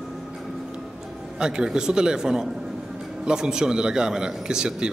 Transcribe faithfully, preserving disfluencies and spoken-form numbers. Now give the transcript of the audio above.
Anche per questo telefono la funzione della camera che si attiva.